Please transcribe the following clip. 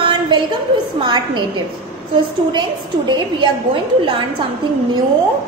Welcome to Smart Natives. So students, today we are going to learn something new.